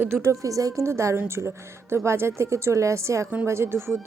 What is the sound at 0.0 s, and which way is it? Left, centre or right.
Speech, right.